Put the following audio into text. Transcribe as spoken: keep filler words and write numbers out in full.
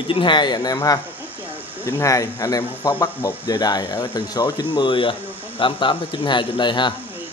chín hai anh em ha, chín hai anh em có khóa bắt buộc về đài ở tần số chín mươi, tám mươi tám tới chín mươi hai trên đây ha.